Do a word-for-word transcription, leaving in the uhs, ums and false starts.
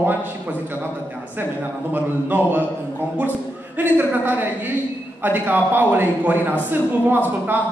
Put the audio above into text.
Ani și poziționată de asemenea la numărul nouă în concurs. În interpretarea ei, adică a Paulei Corina Sârbu, vom asculta.